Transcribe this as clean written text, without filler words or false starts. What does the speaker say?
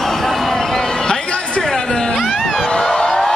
How you guys doing out there?